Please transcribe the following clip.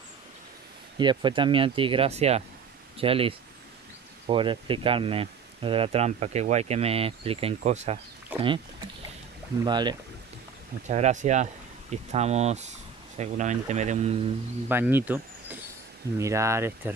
Y después también a ti, gracias, Chelis, por explicarme lo de la trampa. Qué guay que me expliquen cosas, ¿eh? Vale, muchas gracias. Aquí estamos. Seguramente me dé un bañito. Mirar este.